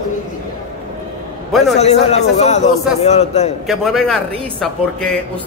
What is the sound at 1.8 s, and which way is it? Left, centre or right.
A man's voice, left.